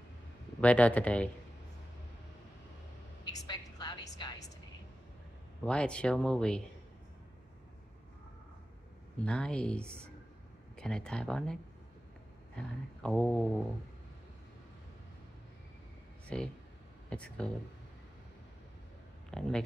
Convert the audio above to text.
Weather today. Expect cloudy skies today. Why it show movie? Nice. Can I type on it? Oh, see, it's good. Let me.